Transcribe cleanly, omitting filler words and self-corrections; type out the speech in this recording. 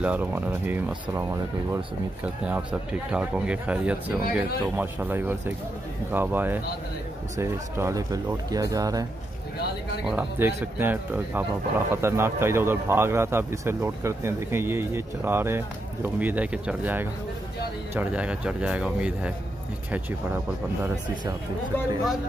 बिस्मिल्लाहिर्रहमानिर्रहीम। अस्सलाम वालेकुम व्यूअर्स, उम्मीद करते हैं आप सब ठीक ठाक होंगे, खैरियत से होंगे। तो माशाअल्लाह व्यूअर्स एक गाबा है, उसे इस ट्राले पे लोड किया जा रहा है और आप देख सकते हैं गाबा बड़ा ख़तरनाक था, इधर उधर भाग रहा था। अब इसे लोड करते हैं, देखें ये चढ़ा रहे हैं, जो उम्मीद है कि चढ़ जाएगा, चढ़ जाएगा, चढ़ जाएगा, उम्मीद है। ये खींची पड़ा पर बंदा रस्सी से, आप देख सकते हैं।